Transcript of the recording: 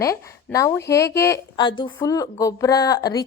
ನಾವು ಹೇಗೆ ಅದು ಫುಲ್ ಗೊಬ್ಬರ ರಿಚ್.